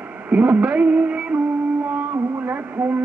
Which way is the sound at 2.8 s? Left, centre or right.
Right.